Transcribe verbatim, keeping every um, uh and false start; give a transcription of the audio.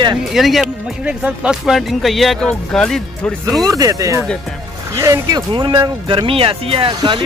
यानी कि मशवरे के साथ प्लस पॉइंट इनका ये है कि वो गाली थोड़ी जरूर देते हैं। जरूर देते हैं। ये इनके खून में गर्मी ऐसी है, गाली।